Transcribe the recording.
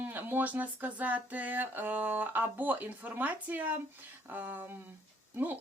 Можна сказати, або інформація, ну,